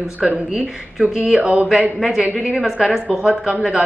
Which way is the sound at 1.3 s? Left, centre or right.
Right.